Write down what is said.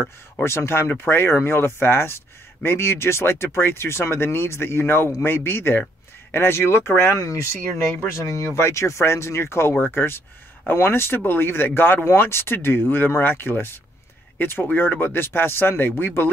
or some time to pray or a meal to fast. Maybe you'd just like to pray through some of the needs that you know may be there. And as you look around and you see your neighbors and you invite your friends and your coworkers, I want us to believe that God wants to do the miraculous. It's what we heard about this past Sunday. We believe.